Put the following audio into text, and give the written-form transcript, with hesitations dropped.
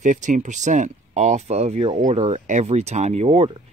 15% off of your order every time you order.